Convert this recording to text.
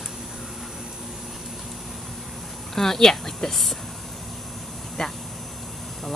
Yeah, like this. Like that.